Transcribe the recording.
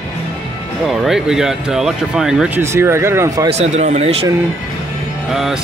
All right, we got Electrifying Riches here. I got it on 5-cent denomination.